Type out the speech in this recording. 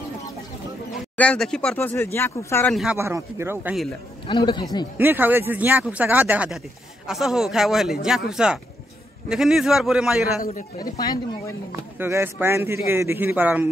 Guys, ଦେଖି ପାରୁଥିବ ସେ ଜିଆଁ ଖୁବସାରା ନିହା ବାହାରନ୍ତି ରଉ କାହିଁ ହେଲା। ଆନେ ଗୋଟେ ଖାଇସି। ନି ଖାଉ, ସେ ଜିଆଁ ଖୁବସା ଖା, ଦେଖା, ଦେଖା, ଆସ ହୋ, ଖାଇବ ହେଲେ ଜିଆଁ ଖୁବସା। ଦେଖି ନି ଥିବାର ପରେ ମାଇରା। ପାଏନ୍ ଦି ମୋବାଇଲ। ତ ଗାଇସ୍, ପାଏନ୍ ଥି ଟିକେ ଦେଖି ନି ପାରବାର।